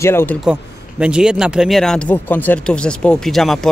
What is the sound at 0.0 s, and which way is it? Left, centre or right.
Speech, centre.